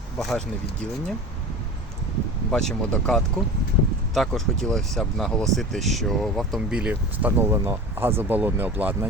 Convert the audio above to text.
Багажне відділення. Бачимо докатку. Також хотілося б наголосити, що в автомобілі встановлено газобалонне обладнання.